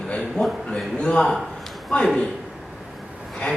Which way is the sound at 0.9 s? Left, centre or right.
Centre.